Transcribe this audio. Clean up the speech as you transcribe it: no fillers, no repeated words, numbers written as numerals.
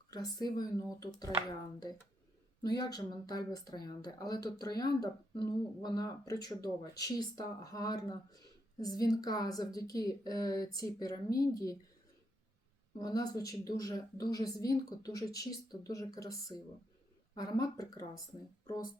Красиву ноту троянди. Ну, як же Монталь без троянди? Але тут троянда, ну, вона причудова, чиста, гарна, дзвінка завдяки цій піраміді. Вона звучить дуже, дуже дзвінко, дуже чисто, дуже красиво. Аромат прекрасний. Просто.